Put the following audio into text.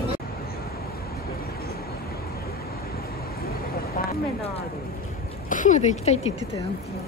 まだ行きたいって言ってたよ。